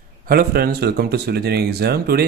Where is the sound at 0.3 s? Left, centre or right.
Right.